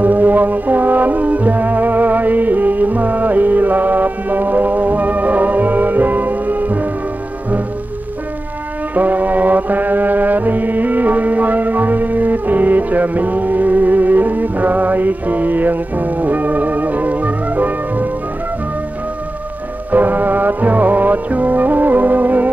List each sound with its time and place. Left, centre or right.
0.0 s music: right
8.9 s music: right
19.9 s music: right